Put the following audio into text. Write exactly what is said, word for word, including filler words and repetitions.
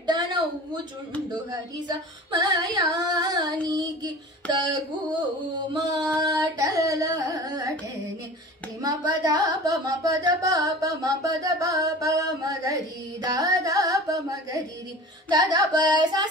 నవ్వుచుండు హరి సమయానికి తగు మాటలాడని రిమ పద ప మ పద ప ప మ పద ప ప మగరి దాదా ప మగరి రి దాదా ప స.